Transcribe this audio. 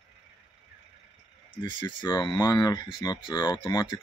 This is a manual, it's not automatic.